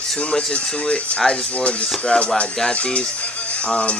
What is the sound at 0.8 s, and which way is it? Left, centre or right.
Speech, centre.